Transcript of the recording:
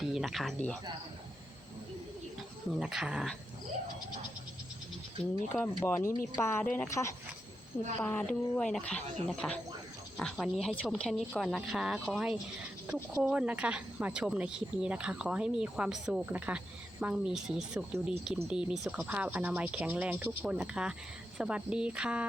ดีนะคะดี นี่นะคะ นี่ก็บ่อนี้มีปลาด้วยนะคะ มีปลาด้วยนะคะนี่นะคะ อ่ะวันนี้ให้ชมแค่นี้ก่อนนะคะ ขอให้ทุกคนนะคะ มาชมในคลิปนี้นะคะ ขอให้มีความสุขนะคะ มั่งมีสีสุขอยู่ดีกินดี มีสุขภาพอนามัยแข็งแรงทุกคนนะคะ สวัสดีค่ะ